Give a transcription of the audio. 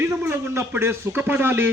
శరీరంలో ఉన్నప్పుడే సుఖపడాలి.